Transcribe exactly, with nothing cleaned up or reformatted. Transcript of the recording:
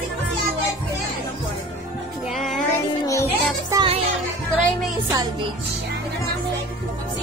Yan, makeup time. Try mo yung salvage.